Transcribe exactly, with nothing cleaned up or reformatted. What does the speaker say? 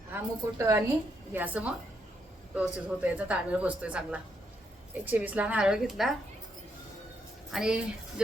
हा मुकुट आणि हे असं मग व्यवस्थित होतं, याचा ताळमेळ बसतोय चांगला. एकशे वीसला नारळ घेतला आणि.